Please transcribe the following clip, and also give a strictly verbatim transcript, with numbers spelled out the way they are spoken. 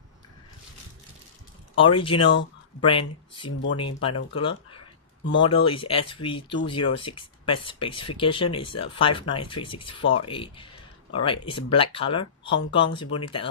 Original brand Svbony binocular. Model is S V two zero six. Best specification is uh, five nine three six four A. Alright, it's a black color. Hong Kong Svbony Technology.